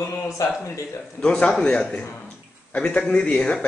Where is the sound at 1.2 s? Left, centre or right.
Centre.